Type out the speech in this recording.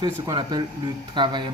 Fait ce qu'on appelle le travaillement.